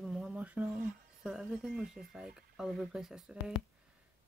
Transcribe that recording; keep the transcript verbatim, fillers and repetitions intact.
More emotional. So everything was just like all over the place yesterday.